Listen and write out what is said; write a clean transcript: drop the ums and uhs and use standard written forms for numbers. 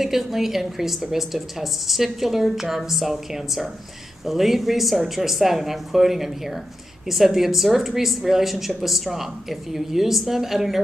Significantly increased the risk of testicular germ cell cancer. The lead researcher said, and I'm quoting him here, he said the observed relationship was strong. If you use them at an